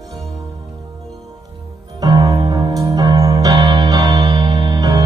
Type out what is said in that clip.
(no speech)